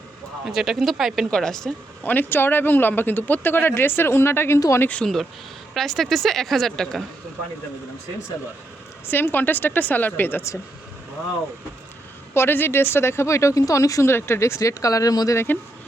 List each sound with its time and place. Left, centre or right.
0.4 s speech: centre
2.0 s speech: left
4.8 s speech: centre
5.7 s speech: centre
9.0 s speech: left
12.3 s speech: left
14.1 s speech: left